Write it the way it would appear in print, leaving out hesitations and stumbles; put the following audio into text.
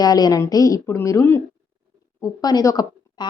అని అంటే ఇప్పుడు మీరు ఉప్పు అనేది ఒక.